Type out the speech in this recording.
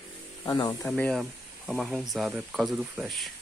Ah não, tá meio amarronzada por causa do flash.